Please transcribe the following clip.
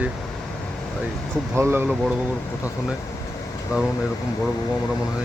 তাই খুব ভালো লাগলো বড়োবাবুর কথা শুনে, দারুণ। এরকম বড়োবাবু আমরা মনে হয়।